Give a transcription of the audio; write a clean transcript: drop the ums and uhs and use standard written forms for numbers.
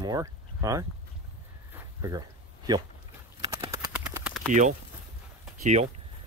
More? Huh? Good girl. Heel. Heel. Heel.